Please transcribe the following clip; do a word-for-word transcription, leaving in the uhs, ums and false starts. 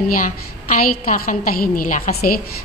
Niya ay kakantahin nila kasi.